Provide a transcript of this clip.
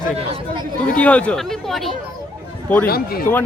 তুমি কি হয়েছো? আমি পড়ি। পড়ি। তোমার?